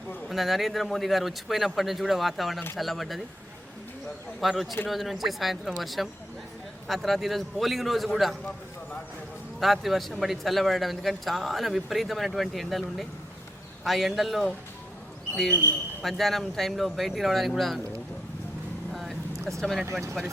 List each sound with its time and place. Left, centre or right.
0.3 s a man's voice: centre
4.4 s a man's voice: centre
9.6 s a man's voice: centre
16.0 s a man's voice: centre
18.9 s vehicle: centre
19.8 s speech: right